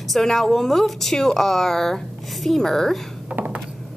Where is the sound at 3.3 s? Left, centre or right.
Right.